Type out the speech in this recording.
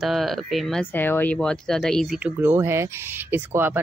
ज़्यादा फेमस है और ये बहुत ज़्यादा easy to grow है। इसको आप।